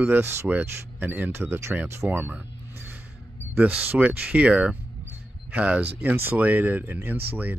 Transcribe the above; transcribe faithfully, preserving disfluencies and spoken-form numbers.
This switch and into the transformer. This switch here has insulated and insulated.